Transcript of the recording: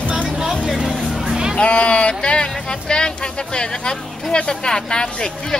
แจ้งนะครับแจ้งทางเกษตรนะครับช่วยประกาศตามเด็กที่ยัง